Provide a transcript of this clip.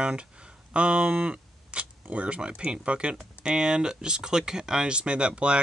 Where's my paint bucket? And just click, I just made that black.